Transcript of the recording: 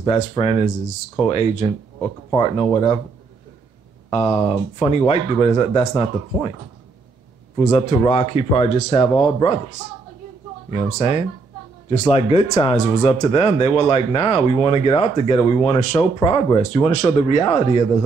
Best friend is his co-agent or partner, whatever. Funny white dude, but that's not the point. If it was up to Rock, he'd probably just have all brothers. You know what I'm saying? Just like Goodtimes, it was up to them. They were like, nah, we want to get out together. We want to show progress. We want to show the reality of the